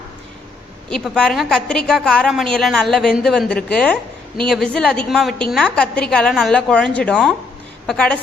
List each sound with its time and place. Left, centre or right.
0.9 s a woman's voice: centre